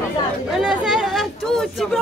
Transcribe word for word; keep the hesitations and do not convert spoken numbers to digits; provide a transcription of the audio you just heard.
Buonasera a tutti.